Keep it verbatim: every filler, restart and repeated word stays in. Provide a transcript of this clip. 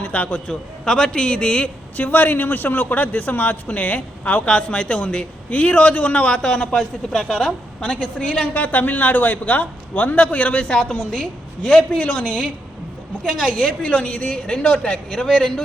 తాకొచ్చు. కాబట్టి ఇది చివరి నిమిషంలో కూడా దిశ మార్చుకునే అవకాశం అయితే ఉంది. ఈ రోజు ఉన్న వాతావరణ పరిస్థితి ప్రకారం మనకి శ్రీలంక, తమిళనాడు వైపుగా వందకు ఇరవై శాతం ఉంది. ఏపీలోని ముఖ్యంగా ఏపీలోని ఇది రెండో ట్రాక్ ఇరవై రెండు.